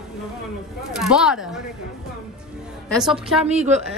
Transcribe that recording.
Bora! É só porque, amigo,